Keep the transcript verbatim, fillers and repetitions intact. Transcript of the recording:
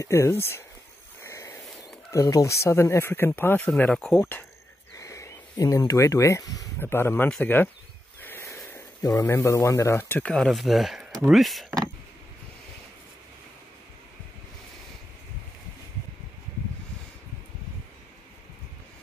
Is the little southern African python that I caught in Ndwedwe about a month ago. You'll remember the one that I took out of the roof.